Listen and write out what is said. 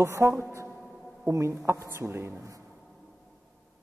Sofort, um ihn abzulehnen.